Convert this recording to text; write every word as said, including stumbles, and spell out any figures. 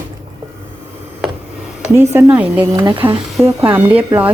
นี่สักหน่อยหนึ่งนะคะ เพื่อความเรียบร้อย